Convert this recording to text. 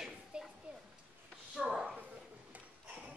Stay still. Sura.